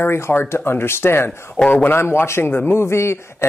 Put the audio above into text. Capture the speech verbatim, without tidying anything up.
Hard to understand. Or when I'm watching the movie.